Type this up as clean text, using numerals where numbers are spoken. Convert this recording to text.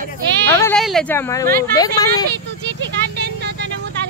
હવે લઈ લે જા, મારે બેગમાં. તું ચીઠી કાઢ દે ને તો તને હું તારી.